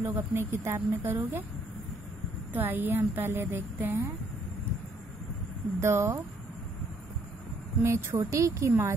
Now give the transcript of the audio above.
लोग अपने किताब में करोगे। तो आइए हम पहले देखते हैं। द में छोटी की।